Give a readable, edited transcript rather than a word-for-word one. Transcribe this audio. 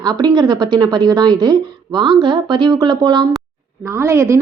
அப்படிங்கிறத பற்றின பதிவு தான் இது. வாங்க பதிவுக்குள்ளே போகலாம். நாளைய தினம்.